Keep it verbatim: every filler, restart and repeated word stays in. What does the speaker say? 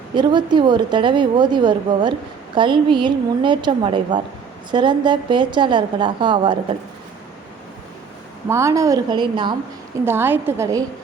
இருபத்தி ஒரு தடவை ஓதி வருபவர் கல்வியில் முன்னேற்றம் அடைவார், சிறந்த பேச்சாளர்களாக ஆவார்கள். மாணவர்களை நாம் இந்த ஆயத்துக்களை.